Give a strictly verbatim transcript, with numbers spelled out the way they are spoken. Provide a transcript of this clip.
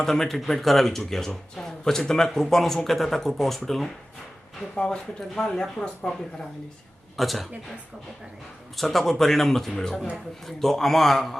તમે ટ્રીટમેન્ટ કરાવી ચૂક્યા છો. ચાલો. પછી તમે કૃપાનું શું કહેતા હતા, કૃપા હોસ્પિટલનું? કૃપા હોસ્પિટલમાં લેપ્રોસ્કોપી કરાવેલી છે. અચ્છા. લેપ્રોસ્કોપી કરાવી છે. છતાં કોઈ પરિણામ નથી મળ્યું? છતાં કોઈ પરિણામ. તો આમાં.